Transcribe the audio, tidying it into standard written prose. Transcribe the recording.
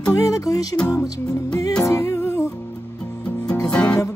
Before you let go, you should know how much I'm gonna miss you. 'Cause it'll never.